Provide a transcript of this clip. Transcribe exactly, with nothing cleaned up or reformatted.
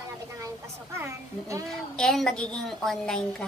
Malapit na nga yung pasukan. Mm-mm. And magiging online class.